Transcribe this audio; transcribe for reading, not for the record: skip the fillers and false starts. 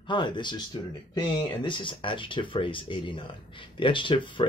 Hi, this is Tutor Nick P, and this is adjective phrase 89. The adjective phrase